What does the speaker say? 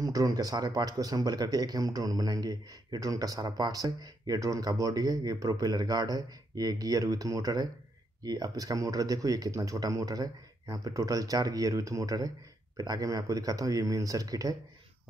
हम ड्रोन के सारे पार्ट्स को असेंबल करके एक हम ड्रोन बनाएंगे। ये ड्रोन का सारा पार्ट्स है, ये ड्रोन का बॉडी है, ये प्रोपेलर गार्ड है, ये gear with motor है। ये आप इसका मोटर देखो, ये कितना छोटा मोटर है। यहाँ पे total 4 gear with motor है। फिर आगे मैं आपको दिखाता हूँ, ये मेन सर्किट है।